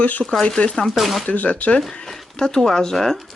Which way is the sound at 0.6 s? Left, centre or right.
Left.